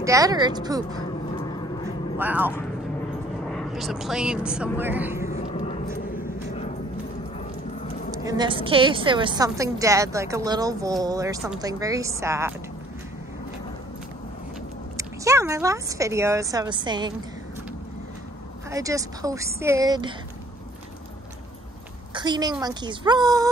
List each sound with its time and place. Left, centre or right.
0.0 s a woman's voice: centre
2.1 s speech: centre
5.3 s vehicle: centre
8.2 s a woman's voice: centre
15.0 s speech: centre
18.7 s a woman's voice: centre
22.1 s a woman's voice: centre